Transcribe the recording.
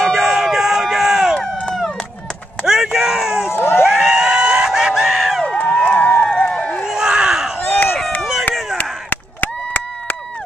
Go, go, go! Here it goes! Wow! Look at that!